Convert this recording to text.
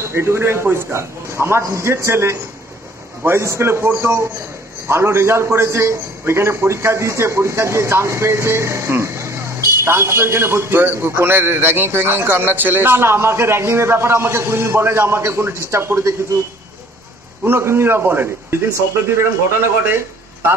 এইটুকুনি আমি পরিষ্কার। আমার নিজের ছেলে বয়েজ স্কুলে পড়তো, ভালো রেজাল্ট করেছে, ওইখানে পরীক্ষা দিয়েছে, পরীক্ষা দিয়ে চান্স পেয়েছে, চান্স পেয়ে ওইখানে ভর্তি হয়েছে। কোনো র্যাগিং ফ্যাগিং আপনার ছেলে? না না, আমাকে র্যাগিং এর ব্যাপারে আমাকে কোনোদিন বলে যে আমাকে কোনো ডিস্টার্ব করেছে কিছু, কোনো কিছু বলেনি। যেদিন স্বপ্নদ্বীপ এরকম ঘটনা ঘটে তার।